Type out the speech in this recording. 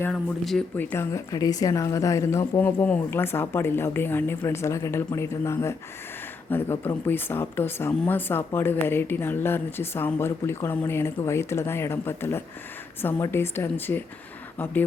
கல்யாணம் முடிஞ்சு போயிட்டாங்க. கடைசியாக நாங்கள் தான் இருந்தோம். போங்க போங்க, உங்களுக்குலாம் சாப்பாடு இல்லை அப்படி எங்கள் அண்ணன் ஃப்ரெண்ட்ஸ் எல்லாம் கிண்டல் பண்ணிகிட்டு இருந்தாங்க. அதுக்கப்புறம் போய் சாப்பிட்டோம். செம்ம சாப்பாடு, வெரைட்டி நல்லா இருந்துச்சு. சாம்பார், புளிக்குழம்புன்னு எனக்கு வயிற்றுல தான் இடம் பத்தலை. செம்ம டேஸ்ட்டாக இருந்துச்சு. அப்படியே.